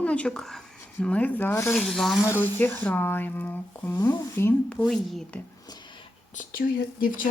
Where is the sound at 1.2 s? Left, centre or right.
Left.